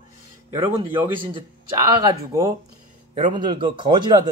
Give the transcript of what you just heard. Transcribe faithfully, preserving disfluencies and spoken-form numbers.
여러분들 여기서 이제 짜가지고 여러분들 그 거즈라든.